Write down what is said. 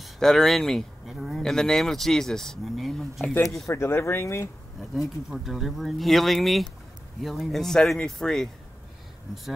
That are in me. That are in me. In the name of Jesus. In the name of Jesus. I thank you for delivering me. I thank you for delivering me. Healing me. Healing me. And setting me free. And